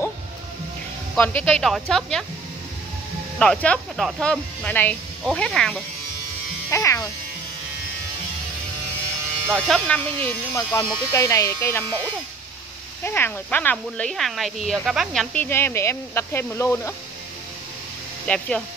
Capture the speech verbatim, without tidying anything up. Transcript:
Còn cái cây đỏ chớp nhá. Đỏ chớp, đỏ thơm, loại này ô hết hàng rồi. Hết hàng rồi. Đỏ chớp năm mươi nghìn, nhưng mà còn một cái cây này, cây làm mẫu thôi. Hết hàng rồi. Bác nào muốn lấy hàng này thì các bác nhắn tin cho em để em đặt thêm một lô nữa. Đẹp chưa?